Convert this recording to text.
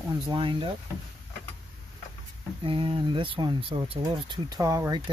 One's lined up, and this one, so it's a little too tall right